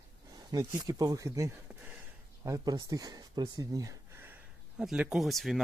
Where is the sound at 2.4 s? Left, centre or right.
Centre.